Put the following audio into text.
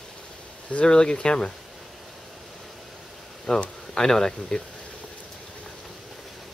This is a really good camera. Oh, I know what I can do.